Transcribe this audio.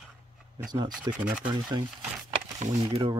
It's not sticking up or anything. But when you get over